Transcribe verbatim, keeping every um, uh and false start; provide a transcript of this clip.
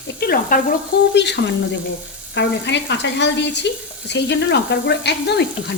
একটু লঙ্কার গুঁড়ো খুবই সামান্য দেবো, কারণ এখানে কাঁচা ঝাল দিয়েছি, তো সেই জন্য লঙ্কার গুঁড়ো একদম একটুখানি।